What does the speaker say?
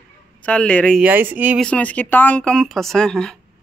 चल ले रही है। इसमें इसकी टांग कम फंसे हैं।